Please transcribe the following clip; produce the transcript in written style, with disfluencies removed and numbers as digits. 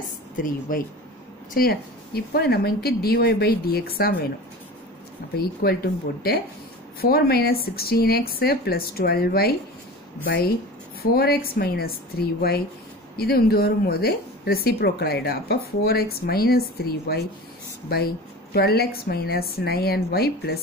3y. சரியா? இப்போ நமக்கு dy by dx தான் வேணும். அப்போ ஈக்குவல் டுன்னு போட்டு 4 minus 16x plus 12y by 4x minus 3y. இது இங்கே வரும்போது ரெசிப்ரோக்கல் ஆகிடும். அப்போ 4x minus 3y by 12x minus 9y plus.